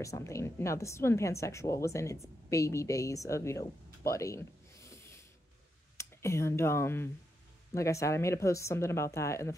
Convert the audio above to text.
Or something. Now, this is when pansexual was in its baby days of, you know, budding. And, like I said, I made a post something about that, and the